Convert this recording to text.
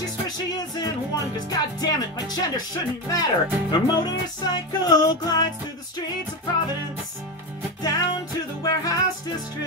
She swears she isn't one, 'cause goddamn it, my gender shouldn't matter. Her motorcycle glides through the streets of Providence, down to the warehouse district.